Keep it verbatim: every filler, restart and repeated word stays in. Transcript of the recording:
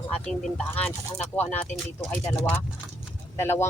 Ating bintahan. At ang nakuha natin dito ay dalawa, dalawang.